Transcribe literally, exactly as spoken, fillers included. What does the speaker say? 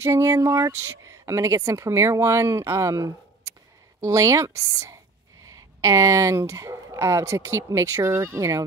Virginia in March. I'm gonna get some Premier One um, lamps and uh, to keep, make sure, you know,